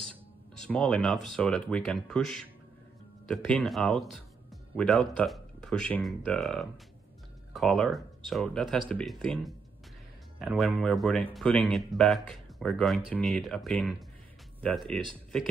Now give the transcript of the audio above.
Small enough so that we can push the pin out without pushing the collar. So that has to be thin. And when we're putting it back, we're going to need a pin that is thick.